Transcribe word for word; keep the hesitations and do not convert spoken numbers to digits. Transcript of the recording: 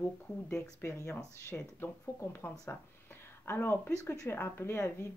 Beaucoup d'expérience, Shed. Donc, il faut comprendre ça. Alors, puisque tu es appelé à vivre